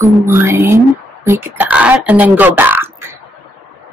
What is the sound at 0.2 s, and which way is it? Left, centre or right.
Speech, centre.